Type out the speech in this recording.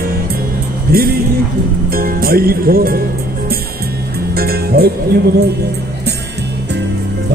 Берегите мои горы, хоть немного.